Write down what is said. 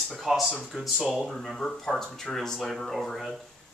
The cost of goods sold, remember, parts, materials, labor, overhead.